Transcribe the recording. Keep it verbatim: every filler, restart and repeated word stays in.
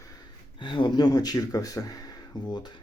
Об нього чиркався. Вот.